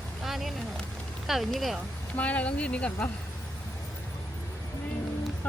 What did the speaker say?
อ่านี่หน่อยเหรอกลับอย่างนี้เลยเหรอ ไม่เราต้องยืนนี่ก่อนป่ะ